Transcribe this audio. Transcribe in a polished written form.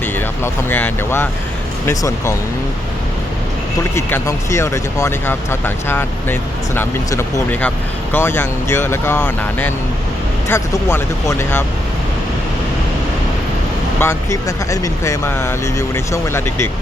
ตินะครับเราทำงานแต่ว่า ในส่วนของ ธุรกิจการท่องเที่ยวโดยเฉพาะนะครับชาวต่างชาติในสนามบินสุวรรณภูมินี่ครับก็ยังเยอะแล้วก็หนาแน่นแทบจะทุกวันเลยทุกคนนะครับ บางคลิปนะครับแอดมินเคยมารีวิวในช่วงเวลาดึก